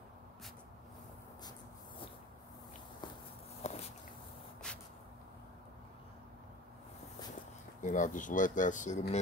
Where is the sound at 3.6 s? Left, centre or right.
Left.